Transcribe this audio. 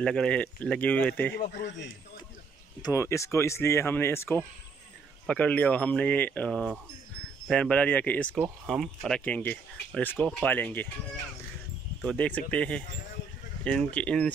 लगे हुए थे, तो इसको इसलिए हमने इसको पकड़ लिया और हमने ये प्लान बना लिया कि इसको हम रखेंगे और इसको पालेंगे। तो देख सकते हैं इन।